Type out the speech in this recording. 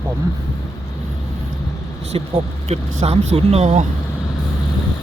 ผม 16.30 น.